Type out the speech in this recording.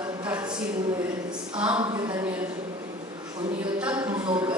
Картины с ангелами. У нее так много.